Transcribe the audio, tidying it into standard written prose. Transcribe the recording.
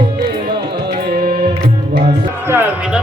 देवाय.